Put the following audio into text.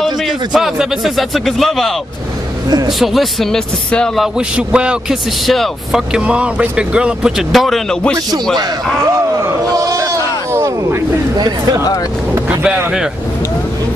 Me his pops ever since I took his mother out. So listen, Mr. Cell, I wish you well, kiss a shell. Fuck your mom, rape your girl, and put your daughter in a wishing well. All right. Good battle here.